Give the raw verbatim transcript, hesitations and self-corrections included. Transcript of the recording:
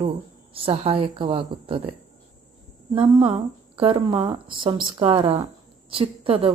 ಸಹಾಯಕವಾಗುತ್ತದೆ. ನಮ್ಮ ಕರ್ಮ ಸಂಸ್ಕಾರ ಚಿತ್ತದ.